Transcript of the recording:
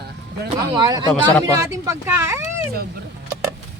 Ito, masarap, Ang dami oh. nating pagkain.